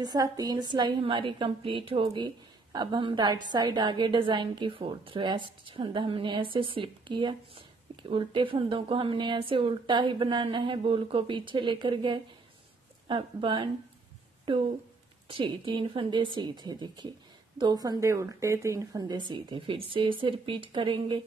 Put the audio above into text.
के साथ 3 सिलाई हमारी कंप्लीट होगी। अब हम राइट साइड आगे डिजाइन की फोर्थ रो, ऐसे फंदा हमने ऐसे स्लिप किया, उल्टे फंदों को हमने ऐसे उल्टा ही बनाना है, बूल को पीछे लेकर गए। अब 1 2 3, 3 फंदे सीधे, देखिए 2 फंदे उल्टे, 3 फंदे सीधे, फिर से इसे रिपीट करेंगे।